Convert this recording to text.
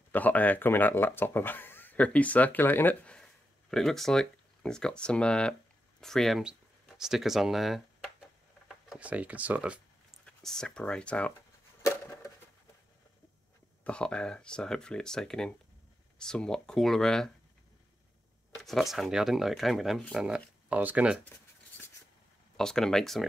The hot air coming out the laptop and recirculating it. But it looks like it's got some 3M stickers on there, so you can sort of separate out the hot air. So hopefully it's taking in somewhat cooler air. So that's handy. I didn't know it came with them, and that I was gonna make something.